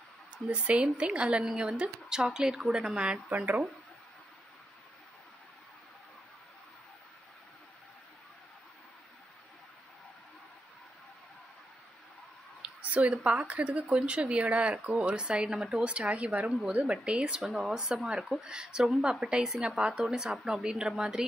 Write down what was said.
இந்த same thing அதில் நீங்கள் வந்து சாக்லேட் கூட நம்ம ஆட் பண்ணுறோம். ஸோ இது பார்க்குறதுக்கு கொஞ்சம் வியர்டாக இருக்கும் ஒரு சைடு நம்ம டோஸ்ட் ஆகி வரும்போது, பட் டேஸ்ட் வந்து ஆசமாக இருக்கும். ஸோ ரொம்ப அப்படைசிங்காக பார்த்தோன்னே சாப்பிடணும் அப்படின்ற மாதிரி.